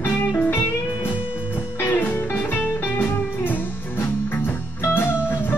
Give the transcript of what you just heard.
(no speech)